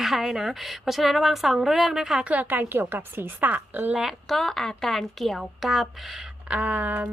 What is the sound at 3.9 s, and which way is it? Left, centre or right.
Speech, centre.